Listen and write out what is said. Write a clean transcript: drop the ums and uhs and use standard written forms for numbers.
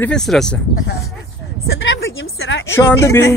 Elif'in sırası. Sıra benim sıra. Şu anda birinci.